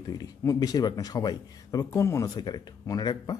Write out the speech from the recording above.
তৈরি, বেশিরভাগ না সবাই। তবে কোন মনোস্যাকারাইড মনে রাখবা?